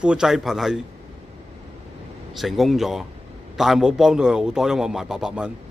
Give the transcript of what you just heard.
富濟貧係成功咗，但係冇幫到佢好多，因為我賣800蚊。